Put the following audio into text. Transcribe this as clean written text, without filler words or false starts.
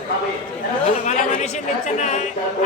ভালো ভালো মানুষের নিচ্ছে না।